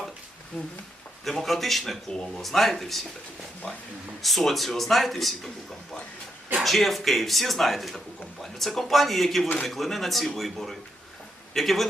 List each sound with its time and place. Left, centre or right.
0.5 s speech: left
1.2 s speech: centre
2.0 s speech: centre
2.4 s speech: centre
4.2 s speech: centre
6.6 s speech: centre